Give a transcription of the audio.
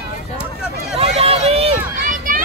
Dai, Dani!